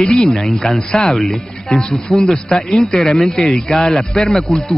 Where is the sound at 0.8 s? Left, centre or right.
Centre.